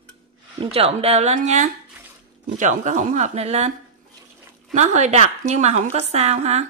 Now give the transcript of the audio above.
Mình trộn đều lên nha. Mình trộn cái hỗn hợp này lên. Nó hơi đặc nhưng mà không có sao ha.